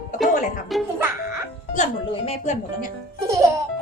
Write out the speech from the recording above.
โต้อะไรทำเปื้อนหมดเลยแม่เปื้อนหมดแล้วเนี่ย